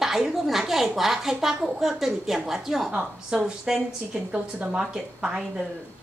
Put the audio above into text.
大你讲若个会挂开百块，我等于点挂奖。 Oh, so then she can go to the market, buy the.